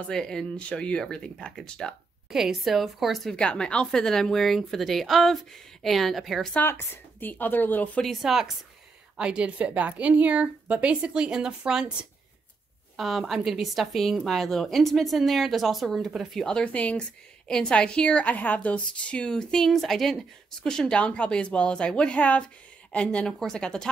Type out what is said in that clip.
And show you everything packaged up. Okay, so of course we've got my outfit that I'm wearing for the day of and a pair of socks. The other little footie socks I did fit back in here, but basically in the front, I'm going to be stuffing my little intimates in there. There's also room to put a few other things. Inside here, I have those two things. I didn't squish them down probably as well as I would have. And then of course I got the top.